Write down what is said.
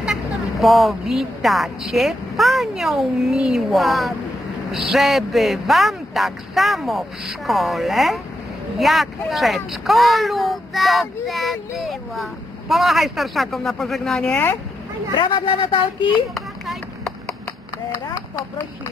Powitacie panią miłą, żeby wam tak samo w szkole, jak w przedszkolu dobrze było. Pomachaj starszakom na pożegnanie. Brawa dla Natalki. Teraz poprosimy.